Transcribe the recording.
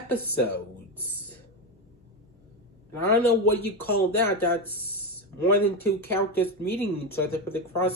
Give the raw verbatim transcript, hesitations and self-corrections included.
Episodes. And I don't know what you call that. That's more than two characters meeting each other for the cross.